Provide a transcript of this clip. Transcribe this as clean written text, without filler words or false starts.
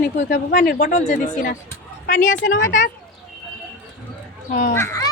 কই খাবো? পানিৰ বটল যে দিছি না, পানী আছে নহয় তাত। অঁ।